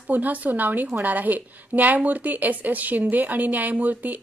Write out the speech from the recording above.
पुन्हा सुनावणी होणार आहे. न्यायमूर्ती SS Shinde आणि न्यायमूर्ती.